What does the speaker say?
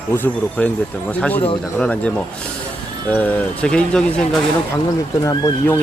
모습으로 거행됐던 건 사실입니다. 그러나 이제 뭐 제 개인적인 생각에는 관광객들은 한번 이용해.